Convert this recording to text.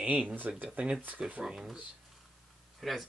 Gains. Like, I think it's good for gains. It has.